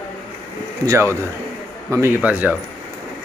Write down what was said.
जाओ उधर मम्मी के पास जाओ।